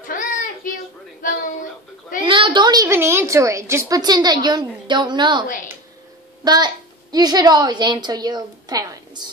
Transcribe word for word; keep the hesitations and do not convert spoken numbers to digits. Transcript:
Turn off your phone. No, don't even answer it. Just pretend that you don't know. Away. But you should always answer your parents.